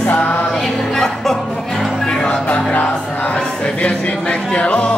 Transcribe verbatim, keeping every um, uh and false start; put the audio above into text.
Byla tak krásná, že se věřit nechtělo.